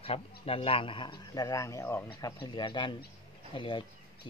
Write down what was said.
ครับด้านล่างนะฮะด้านล่างนี้ออกนะครับ ให้เหลือ